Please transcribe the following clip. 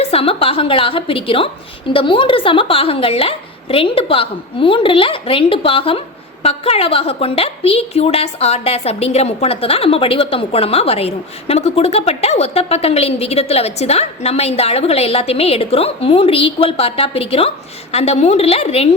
சம பாகங்களாக பிரிக்கிறோம். இந்த 3 சம பாகங்களில் 2 பாகம், 3ல் 2 பாகம் பக்க அளவாக கொண்ட PQ' R' அப்படிங்கிற முக்கோணத்தை தான் நம்ம வடிவொத்த முக்கோணமாக வரைகிறோம். நமக்கு கொடுக்கப்பட்ட ஒத்த பக்கங்களின் விகிதத்தில் வச்சு தான் நம்ம இந்த அளவுகளை எல்லாத்தையுமே எடுக்கிறோம். 3 ஈக்குவல் பார்ட்டாக பிரிக்கிறோம். அந்த 3ல் 2